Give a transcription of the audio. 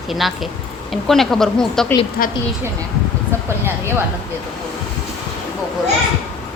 નાખે. એને કોને ખબર હું તકલીફ થતી હશે ને, ચપ્પલ ત્યાં રહેવા નથી દેતો. બોલો, બહુ બોલો.